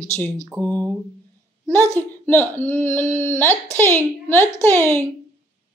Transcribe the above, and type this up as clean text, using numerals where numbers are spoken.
Chinku? Nothing, no, nothing, nothing.